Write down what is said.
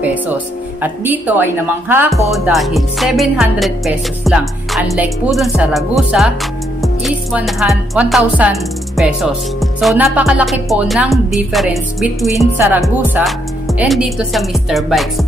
Pesos. At dito ay namangha ako dahil 700 pesos lang. Unlike po dun sa Ragusa is 1,000 pesos. So napakalaki po ng difference between sa Ragusa and dito sa Mr. Bikes.